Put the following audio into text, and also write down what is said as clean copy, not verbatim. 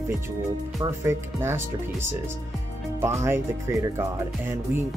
Individual perfect masterpieces by the Creator God, and we